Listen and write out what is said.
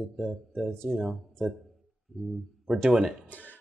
You know, we're doing it.